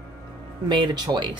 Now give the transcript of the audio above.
made a choice.